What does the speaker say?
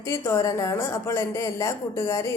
തോരനാണ്. അപ്പോൾ എന്റെ എല്ലാ കൂട്ടുകാരും.